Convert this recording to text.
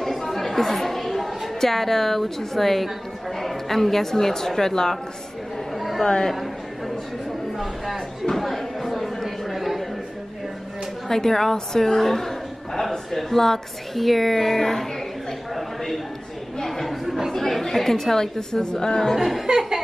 This is Dada, which is like, I'm guessing it's dreadlocks, but like there are also locks here. I can tell like this is